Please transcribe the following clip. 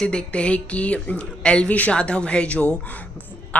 देखते हैं कि एलविश यादव है जो।